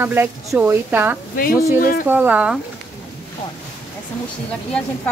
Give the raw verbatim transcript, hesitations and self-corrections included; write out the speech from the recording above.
Black Choi, tá? Mochila Vem uma... escolar. Olha, essa mochila aqui a gente